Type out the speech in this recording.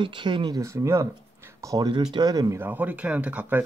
허리케인이 됐으면 거리를 떼어야 됩니다. 허리케인한테 가까이.